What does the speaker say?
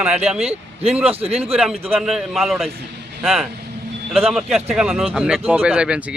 না, এটা আমি ঋণগ্রস্ত, ঋণ করে আমি দোকানে মাল উঠাইছি। হ্যাঁ, এটা তো আমার ক্যাশ টাকা না, নতুন আপনি কবে দোকান। যাইবেন?